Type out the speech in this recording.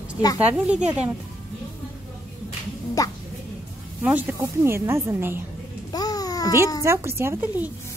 Ще оставим ли диадемата? Да. Може да купим и една за нея. Да. Вие деца украсявате ли?